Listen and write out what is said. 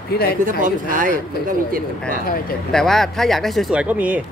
พี่แดง คือถ้าพร้อมใช้มันก็มี7,000กว่า ใช่7 แต่ว่าถ้าอยากได้สวยๆก็มี